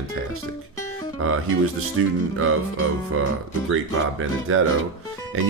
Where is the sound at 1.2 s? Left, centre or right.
Right.